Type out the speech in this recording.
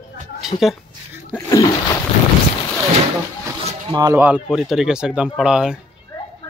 ठीक है। माल वाल पूरी तरीके से एकदम पड़ा है।